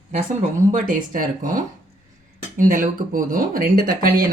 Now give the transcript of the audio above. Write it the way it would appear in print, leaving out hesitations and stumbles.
ரசம் ரொம்ப டேஸ்ட்டாக இருக்கும். இந்த அளவுக்கு போதும். 2 தக்காளியை.